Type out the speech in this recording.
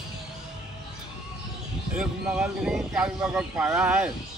एक बगल नहीं, चार बगल पाया है।